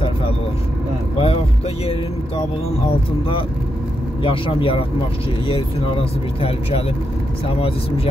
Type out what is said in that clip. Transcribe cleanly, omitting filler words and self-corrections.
Sərfəli olar. Bəli. Və yaxud da yerin qabığının altında yaşam yaratmaq ki, yer üçün hər hansı bir təhlükəli səma cismi.